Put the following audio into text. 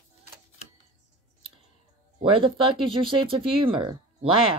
Where the fuck is your sense of humor? Laugh.